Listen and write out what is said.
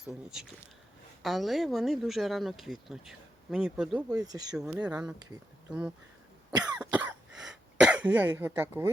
Сонечки. Але вони дуже рано квітнуть. Мені подобається, що вони рано квітнуть. Тому я їх отак.